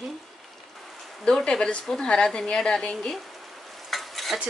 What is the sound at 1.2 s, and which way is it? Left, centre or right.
Speech, centre.